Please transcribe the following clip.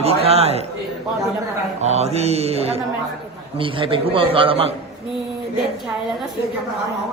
ที่ค่าย ปอพิรพัฒน์ อ๋อที่ กำนันแมน มีใครเป็นคู่ปล้ำซ้อมเราบ้าง มีเด่นชัยแล้วก็สิงห์ทองน้อยครับ